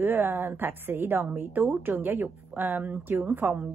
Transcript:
Thạc sĩ Đoàn Mỹ Tú, trường giáo dục, trưởng phòng.